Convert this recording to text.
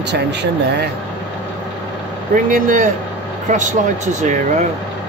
Tension there. Bringing the cross slide to zero.